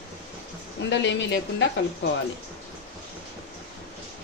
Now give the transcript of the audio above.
ఉండలేమీ లేకుండా కలుపుకోవాలి.